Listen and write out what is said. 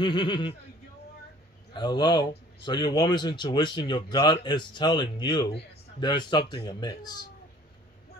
Hello? So your woman's intuition, your gut is telling you there's something amiss.